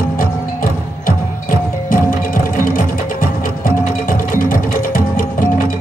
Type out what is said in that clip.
(no speech)